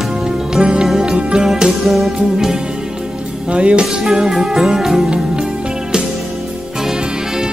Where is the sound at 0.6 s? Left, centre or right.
Centre.